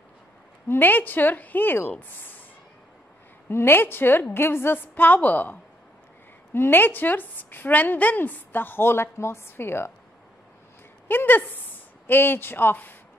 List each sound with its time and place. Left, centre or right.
0.7 s a woman's voice: left
3.4 s a woman's voice: left
11.1 s speech: left